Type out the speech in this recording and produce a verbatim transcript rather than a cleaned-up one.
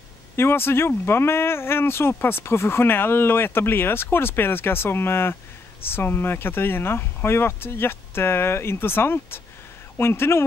Jo, alltså jobba med en så pass professionell och etablerad skådespelerska som, eh, som Katarina har ju varit jätteintressant. Och inte nog.